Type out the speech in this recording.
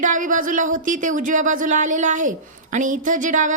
डावी बाजूला होती ते उजव्या बाजूला आलेलं आहे आणि इथं जे डाव्या